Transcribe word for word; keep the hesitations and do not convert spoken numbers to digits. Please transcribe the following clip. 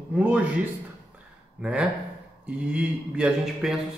Um lojista, né? E, e a gente pensa o